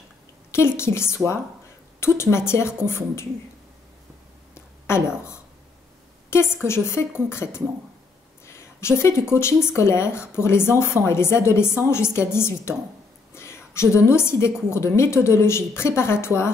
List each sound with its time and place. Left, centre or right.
0.5 s a woman's voice: left
4.8 s a woman's voice: left
8.5 s a sound: left
9.3 s a woman's voice: left